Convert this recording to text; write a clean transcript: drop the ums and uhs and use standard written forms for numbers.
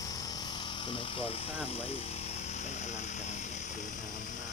สมัยก่อนสร้างไว้ ได้อลังการและสวยงามมาก